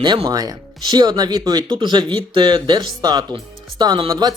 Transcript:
Немає. Ще одна відповідь тут уже від Держстату. Станом на